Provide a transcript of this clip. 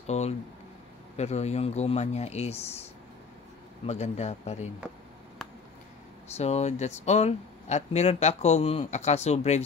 Old, pero yung guma niya is maganda pa rin. So that's all. At meron pa akong Akaso Brave.